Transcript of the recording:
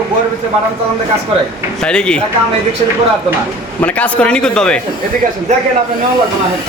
বইয়ের ভিতরে বাটাম চালান দিয়ে কাজ করে। তাই নাকি? এরা কাম এদিক সেদিক করে আসতো না। মানে কাজ করে নিখুঁত ভাবে। এদিকে আসেন, দেখেন আপনি নেওয়া লাগবে না।